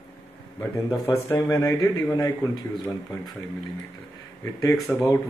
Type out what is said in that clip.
But in the first time when I did, even I couldn't use 1.5 millimeter. It takes about